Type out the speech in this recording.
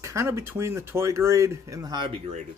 Kind of between the toy grade and the hobby grade.